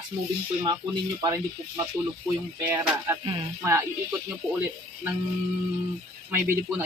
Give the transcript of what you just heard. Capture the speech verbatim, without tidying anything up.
Moving po yung mga kunin nyo para hindi po matulog po yung pera at Mm. maiikot nyo po ulit ng may bili po na.